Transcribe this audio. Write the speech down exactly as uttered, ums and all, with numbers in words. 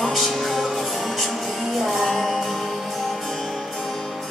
用心呵护付出的爱。